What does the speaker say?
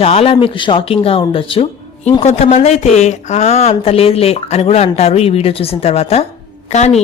చాలా మీకు షాకింగ్ గా ఉండొచ్చు. ఇంకొంతమంది అయితే అంత లేదులే అని కూడా అంటారు ఈ వీడియో చూసిన తర్వాత. కానీ